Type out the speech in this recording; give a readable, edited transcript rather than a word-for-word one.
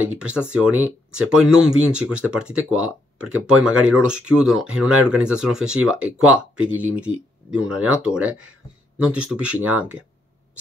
Di prestazioni, se poi non vinci queste partite qua, perché poi magari loro si chiudono e non hai organizzazione offensiva e qua vedi i limiti di un allenatore, non ti stupisci neanche.